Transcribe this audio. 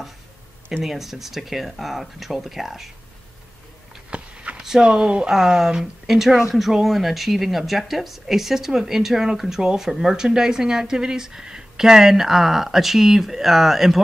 In the instance to control the cash. So, internal control and achieving objectives. A system of internal control for merchandising activities can achieve important.